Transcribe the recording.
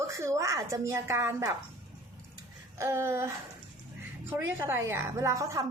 ก็คือว่าอาจจะมีอาการแบบ เขาเรียกอะไรอะเวลาเขาทำ